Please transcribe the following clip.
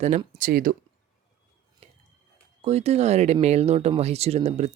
ചെയ്തു. കൊയ്ത്തുകാരുടെ മേൽനോട്ടം വഹിച്ചിരുന്ന.